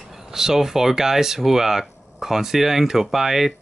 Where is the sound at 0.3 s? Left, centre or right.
Centre.